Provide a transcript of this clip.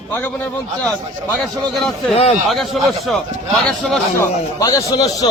বাঘা 15 50, বাঘা 16 আছে, বাঘা 1600, বাঘা 1600, বাঘা 1600।